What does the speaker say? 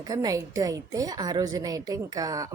Night అయితే ఆ రోజు నైట్ ఇంకా.